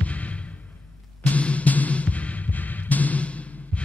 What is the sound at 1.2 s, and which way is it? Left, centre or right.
Music, left.